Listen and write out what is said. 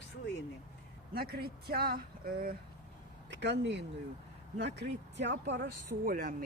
Рослини, накриття тканиною, накриття парасолями.